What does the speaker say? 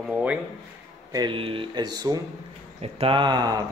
Como ven, el zoom está.